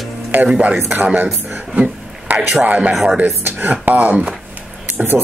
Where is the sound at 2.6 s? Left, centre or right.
Right.